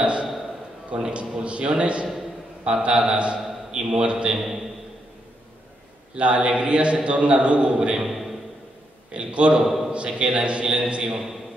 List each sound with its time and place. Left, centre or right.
0.0 s a sound: right
1.1 s a man's voice: right
6.1 s a man's voice: right
8.0 s a sound: centre
9.1 s a man's voice: right
9.6 s a man's voice: centre
9.9 s a man's voice: right